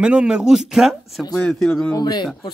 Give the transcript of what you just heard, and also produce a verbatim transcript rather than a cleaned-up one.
Menos me gusta, se puede decir lo que menos me gusta. Hombre, por